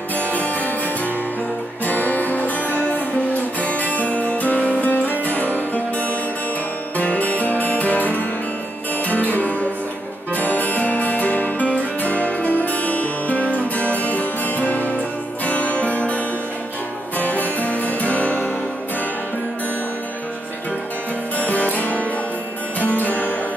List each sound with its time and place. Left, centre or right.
1.9 s music: left
3.6 s music: left
7.0 s music: left
17.2 s music: left
21.4 s music: left